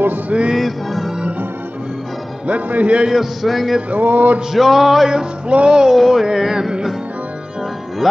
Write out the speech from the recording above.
Seas. Let me hear you sing it. Oh, joy is flowing.